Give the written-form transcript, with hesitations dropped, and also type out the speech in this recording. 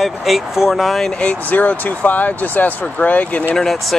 849-8025. Just ask for Greg in Internet Sales.